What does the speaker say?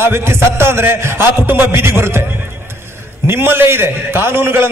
ಆ ವ್ಯಕ್ತಿ ಸತ್ತ ಅಂದ್ರೆ ಆ ಕುಟುಂಬ ಬೀದಿಗೆ ಬರುತ್ತೆ. ನಿಮ್ಮಲ್ಲೇ ಇದೆ ಕಾನೂನುಗಳನ್ನು.